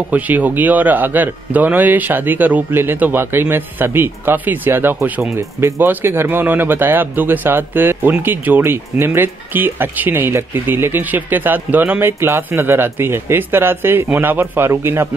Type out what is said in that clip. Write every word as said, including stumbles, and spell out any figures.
खुशी होगी और अगर दोनों ये शादी का रूप ले लें तो वाकई में सभी काफी ज्यादा खुश होंगे। बिग बॉस के घर में उन्होंने बताया अब्दू के साथ उनकी जोड़ी निमृत की अच्छी नहीं लगती थी, लेकिन शिव के साथ दोनों में एक क्लास नजर आती है। इस तरह से मुनव्वर फारूकी ने अपना।